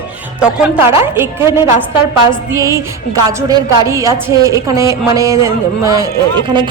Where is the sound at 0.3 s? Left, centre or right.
Centre.